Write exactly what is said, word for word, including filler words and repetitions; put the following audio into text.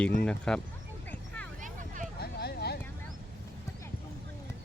ญิงนะครับ